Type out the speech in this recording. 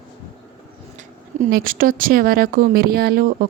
Next వచ్చే వరకు మిరియాలు.